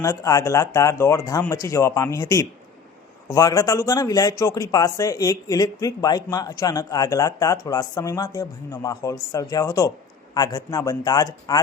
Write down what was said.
આગ લાગતા દોડધામ મચી જવા પામી હતી. વાગરા તાલુકાના વિલાયત ચોકડી પાસે એક ઇલેક્ટ્રિક બાઇકમાં અચાનક આગ લાગતા થોડા સમયમાં તે ભયનો માહોલ સર્જાયો હતો. આ ઘટના બનતા જ